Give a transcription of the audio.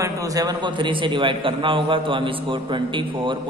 27 को 3 से डिवाइड करना होगा, तो हम इसको 24.